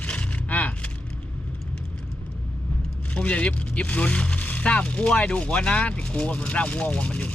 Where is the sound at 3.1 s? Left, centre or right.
Left.